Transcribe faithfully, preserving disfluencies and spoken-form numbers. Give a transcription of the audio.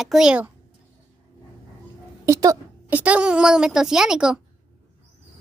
Cleo. Esto, esto es un monumento oceánico.